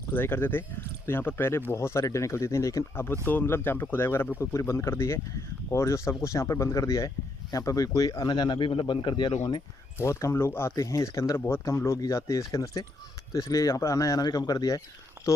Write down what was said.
खुदाई करते थे तो यहाँ पर पहले बहुत सारे अड्डे निकलती थी, लेकिन अब तो मतलब जहाँ पर खुदाई वगैरह बिल्कुल पूरी बंद कर दी है और जो सब कुछ यहाँ पर बंद कर दिया है। यहाँ पर भी कोई आना जाना भी मतलब बंद कर दिया लोगों ने। बहुत कम लोग आते हैं इसके अंदर, बहुत कम लोग ही जाते हैं इसके अंदर से, तो इसलिए यहाँ पर आना जाना भी कम कर दिया है। तो।